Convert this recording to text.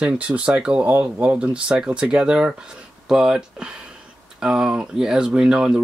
To cycle, all of them to cycle together, but yeah, as we know in the